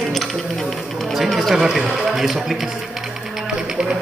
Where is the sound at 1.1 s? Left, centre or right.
Centre.